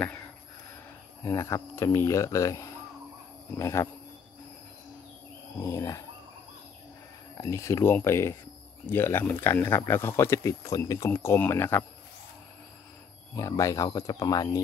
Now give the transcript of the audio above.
นี่นะครับจะมีเยอะเลย เห็นไหมครับ นี่นะ อันนี้คือร่วงไป เยอะแล้วเหมือนกันนะครับแล้วเขาก็จะติดผลเป็นกลมๆนะครับ เนี่ยใบเขาก็จะประมาณนี้